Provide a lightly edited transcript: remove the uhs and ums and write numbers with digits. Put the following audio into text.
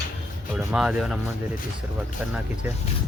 આપણે મહાદેવના મંદિરેથી શરૂઆત કરી નાખી છે.